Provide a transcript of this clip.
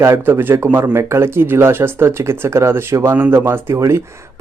ಆಯುಕ್ತ ವಿಜಯಕುಮಾರ್ ಮೆಕ್ಕಳಕಿ, ಜಿಲ್ಲಾ ಶಸ್ತ್ರಚಿಕಿತ್ಸಕರಾದ ಶಿವಾನಂದ ಮಾಸ್ತಿಹೊಳಿ.